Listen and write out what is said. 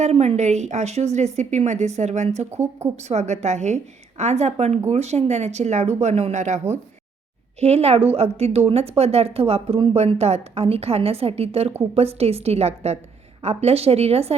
नमस्कार मंडळी, आशूज रेसिपीमध्ये सर्वांचं खूप खूप स्वागत आहे. आज आपण गूळ शेंगदाण्याचे लाडू बनवणार आहोत. हे लाडू अगदी दोनच पदार्थ वापरून बनतात आणि खाण्यासाठी तर खूपच टेस्टी लागतात. आपल्या शरीरासाठी.